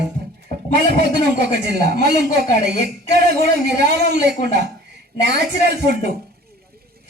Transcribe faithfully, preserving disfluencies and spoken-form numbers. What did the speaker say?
మళ్ళీ పొద్దున ఇంకొక జిల్లా, మళ్ళీ ఇంకొక కాడ, ఎక్కడ కూడా విరామం లేకుండా న్యాచురల్ ఫుడ్.